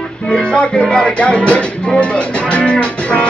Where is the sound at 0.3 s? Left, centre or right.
Left.